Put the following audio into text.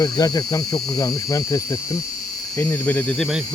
Evet, gerçekten çok güzelmiş. Ben test ettim. Eynir Belediye'de ben hiç